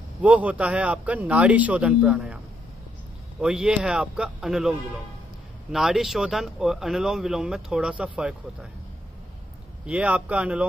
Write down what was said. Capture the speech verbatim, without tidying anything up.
वो होता है आपका नाड़ी शोधन प्राणायाम और ये है आपका अनुलोम विलोम। नाड़ी शोधन और अनुलोम विलोम में थोड़ा सा फर्क होता है। ये आपका अनुलोम।